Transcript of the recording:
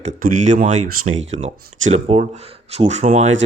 തുല്യമായി സ്നേഹിക്കുന്നു. ചിലപ്പോൾ സൂക്ഷ്മമായ.